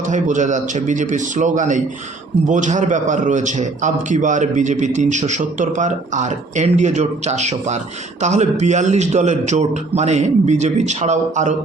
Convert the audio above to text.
কথাই বোঝা যাচ্ছে, বিজেপির স্লোগানেই বোঝার ব্যাপার রয়েছে। আব কি বার বিজেপি 370 পার আর এনডিএ জোট 400 পার। তাহলে 42 দলের জোট মানে বিজেপি ছাড়াও আরও